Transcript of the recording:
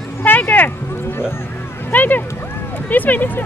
Tiger! Tiger! This way, this way.